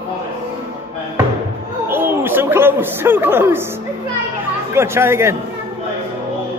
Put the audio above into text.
Oh, so close, so close. Go on, try again.